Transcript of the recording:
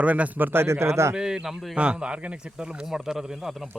Awareness ಬರ್ತಾ ಇದೆ ಅಂತ ಹೇಳ್ತಾ. ಆಲ್ರೆಡಿ ನಮ್ದು ಈಗ ಒಂದು organic sector move ಮಾಡ್ತಾ ಇರೋದ್ರಿಂದ ಅದನ್ನ.